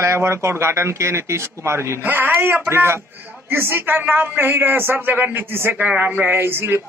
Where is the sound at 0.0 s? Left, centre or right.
Right.